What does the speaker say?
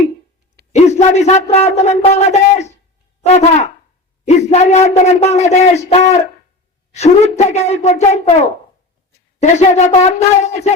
ইসলামী ছাত্র আন্দোলন বাংলাদেশ তথা ইসলামী আন্দোলন বাংলাদেশ তার শুরু থেকে এই পর্যন্ত দেশে যত অন্যায় হয়েছে।